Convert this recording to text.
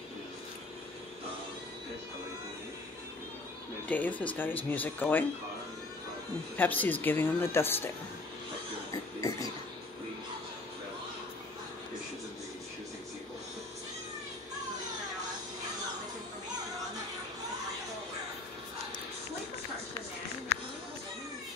Dave has got his music going. And Pepsi's giving him the death stare. Police are now asking anyone with information on this case to come forward. Police have charged a man in the killing of a woman in